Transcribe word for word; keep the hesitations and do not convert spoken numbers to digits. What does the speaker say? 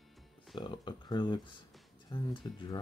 So acrylics tend to dry.